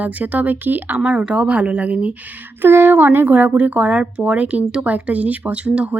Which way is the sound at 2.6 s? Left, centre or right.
Right.